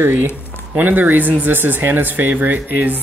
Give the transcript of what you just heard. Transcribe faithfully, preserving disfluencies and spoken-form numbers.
One of the reasons this is Hannah's favorite is